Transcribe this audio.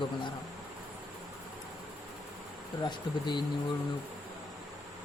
बघणार आहोत. राष्ट्रपती निवडणूक.